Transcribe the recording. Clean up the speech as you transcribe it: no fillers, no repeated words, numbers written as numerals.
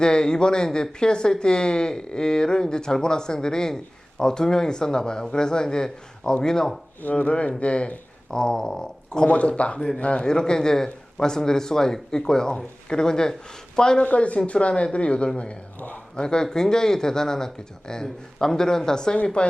이제 이번에 이제 PSAT를 이제 잘 본 학생들이 2명 있었나 봐요. 그래서 이제 winner를 이제 거머쥐었다. 네네. 예, 이렇게 이제 말씀드릴 수가 있고요. 그리고 이제 final까지 진출한 애들이 8명이에요. 그러니까 굉장히 대단한 학교죠. 예. 남들은 다 semi final.